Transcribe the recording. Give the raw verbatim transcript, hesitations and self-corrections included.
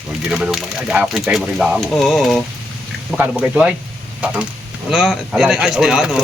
Hindi naman ang ay, ay, tayo mo rin lang. Oo, oo. Magkano ba ito ay? Parang Wala, yan ay ayos na yan, oh.